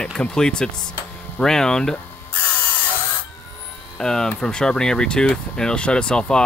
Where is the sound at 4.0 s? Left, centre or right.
Centre.